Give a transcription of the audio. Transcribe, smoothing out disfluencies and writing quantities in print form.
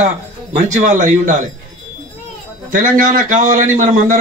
మంచి వాళ్ళు అయి ఉండాలి. తెలంగాణ కావాలని మనం అందరం.